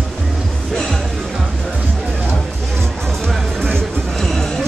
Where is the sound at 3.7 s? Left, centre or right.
Centre.